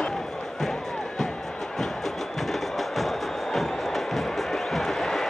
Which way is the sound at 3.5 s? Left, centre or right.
Centre.